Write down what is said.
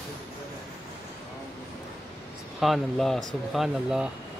सुभान अल्लाह, सुभान अल्लाह।